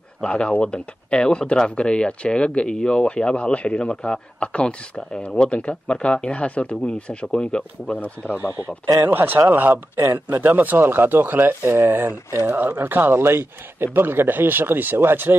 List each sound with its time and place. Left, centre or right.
0.2 s speech: left
7.9 s speech: left
9.0 s speech: right
10.8 s speech: right
12.4 s speech: right